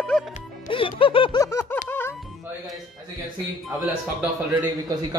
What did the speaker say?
Sorry guys, as you can see, Avil has fucked off already because he can't.